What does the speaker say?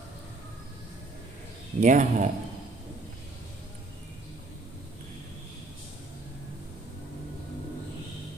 Nyaho.